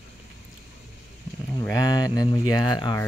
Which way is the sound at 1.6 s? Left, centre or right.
Centre.